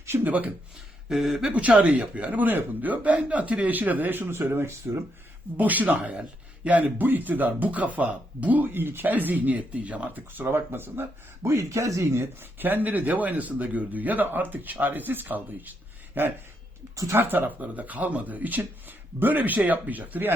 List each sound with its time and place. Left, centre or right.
0.3 s speech: right
1.1 s speech: centre
1.8 s speech: right
5.5 s speech: right
6.0 s speech: centre
10.3 s speech: right
11.4 s speech: right
12.5 s speech: right
16.9 s speech: right
17.2 s speech: right